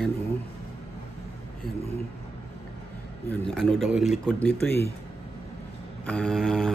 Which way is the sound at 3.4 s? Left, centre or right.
Centre.